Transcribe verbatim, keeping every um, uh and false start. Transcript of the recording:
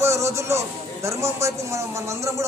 రోజుల్లో ధర్మం వైపు మనం మనమందరం కూడా.